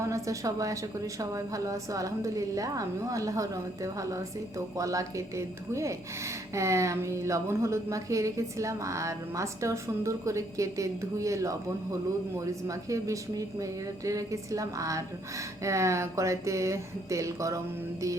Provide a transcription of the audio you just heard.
কেমন আছো সবাই? আশা করি সবাই ভালো আছো। আলহামদুলিল্লাহ, আমিও আল্লাহর রহমতে ভালো আছি। তো কলা কেটে ধুয়ে আমি লবণ হলুদ মাখিয়ে রেখেছিলাম, আর মাছটাও সুন্দর করে কেটে ধুয়ে লবণ হলুদ মরিচ মাখিয়ে 20 মিনিট মেরিনেটে রেখেছিলাম। আর কড়াইতে তেল গরম দিয়ে।